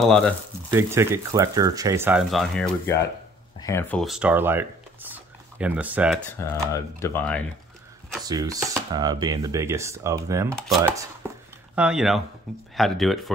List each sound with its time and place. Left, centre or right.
0.0 s speech: centre
6.7 s speech: centre
8.3 s speech: centre